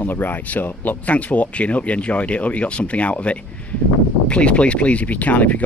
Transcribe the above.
On the right. So look, thanks for watching. I hope you enjoyed it. I hope you got something out of it. Please, please, please, if you can, if you